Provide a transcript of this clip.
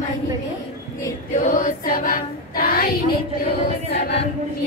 ಮಹಿಮೆ ನಿತ್ಯೋತ್ಸವ ತಾಯಿ ನಿತ್ಯೋತ್ಸವ.